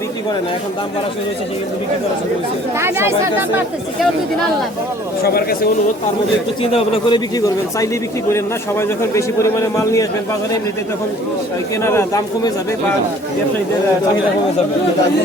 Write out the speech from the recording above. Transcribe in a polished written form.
বিক্রি করে না, এখন দাম বাড়া শুরু হয়েছে, সে কিন্তু বিক্রি করা শুরু হয়েছে। সবার কাছে অনুরোধ, তার মধ্যে একটু চিন্তা ভাবনা করে বিক্রি করবেন, চাইলে বিক্রি করেন না। সবাই যখন বেশি পরিমাণে মাল নিয়ে আসবেন বাজারে, এমনিতে তখন কেনার দাম কমে যাবে বা ব্যবসায়ীদের চাহিদা কমে যাবে।